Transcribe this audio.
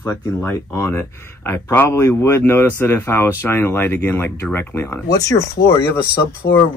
Reflecting light on it. I probably would notice it if I was shining a light again, like directly on it. What's your floor? You have a subfloor?